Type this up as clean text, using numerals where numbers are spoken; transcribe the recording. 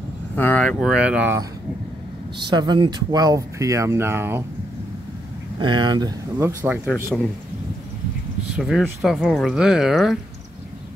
All right, we're at 7:12 p.m. now, and it looks like there's some severe stuff over there.